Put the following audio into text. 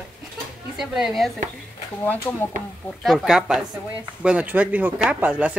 Y siempre me hace como van como por capas. Por capas. Las cebollas. Bueno, Shrek dijo capas, las